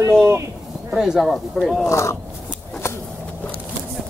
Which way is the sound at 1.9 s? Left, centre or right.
Left.